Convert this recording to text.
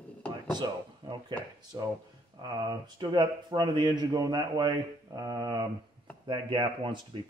Like so. Okay, so still got the front of the engine going that way. That gap wants to be